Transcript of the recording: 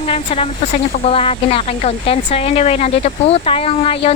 Maraming salamat po sa inyong pagbabahagi ng aking content. So anyway, nandito po tayo ngayon.